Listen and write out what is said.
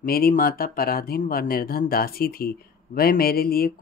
मेरी माता पराधीन व निर्धन दासी थी। वह मेरे लिए।